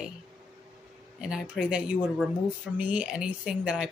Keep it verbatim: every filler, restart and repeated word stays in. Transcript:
And I pray that you would remove from me anything that I